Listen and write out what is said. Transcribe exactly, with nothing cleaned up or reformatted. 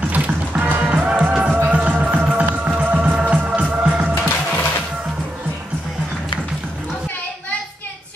Okay, let's get.